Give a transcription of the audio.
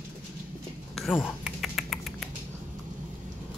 Come on.